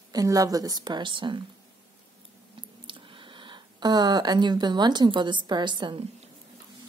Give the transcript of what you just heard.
In love with this person. And you've been wanting for this person.